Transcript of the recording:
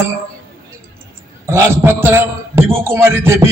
Rajpatra Bibhu Kumari Devi.